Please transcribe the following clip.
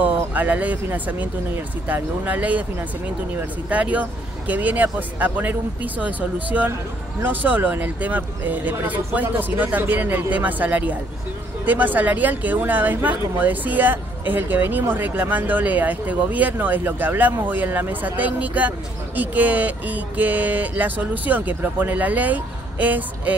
A la ley de financiamiento universitario, una ley de financiamiento universitario que viene a poner un piso de solución no solo en el tema de presupuesto, sino también en el tema salarial. Tema salarial que una vez más, como decía, es el que venimos reclamándole a este gobierno, es lo que hablamos hoy en la mesa técnica y que la solución que propone la ley es